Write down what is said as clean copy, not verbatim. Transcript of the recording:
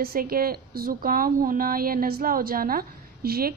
जैसे कि ज़ुकाम होना या नज़ला हो जाना, ये।